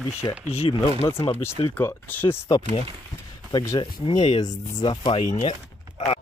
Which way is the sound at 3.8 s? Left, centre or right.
Left.